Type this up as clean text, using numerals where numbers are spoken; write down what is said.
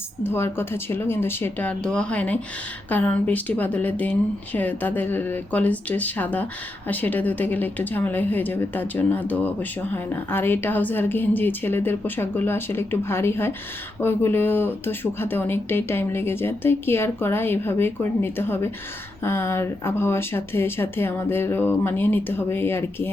ধোয়ার কথা ছিল, কিন্তু সেটা আর ধোয়া হয় নাই, কারণ বৃষ্টি বাদলের দিন তাদের কলেজ ড্রেস সাদা, আর সেটা ধুতে গেলে একটু ঝামেলাই হয়ে যাবে, তার জন্য আর ধোয়া অবশ্য হয় না। আর এই ট্রাউজার গেঞ্জি ছেলেদের পোশাকগুলো আসলে একটু ভারী হয়, ওইগুলো তো শুকাতে অনেকটাই টাইম লেগে যায়, তাই কেয়ার করা এইভাবেই করে নিতে হবে। আর আবহাওয়ার সাথে সাথে আমাদেরও মানিয়ে নিতে হবে এই আর কি।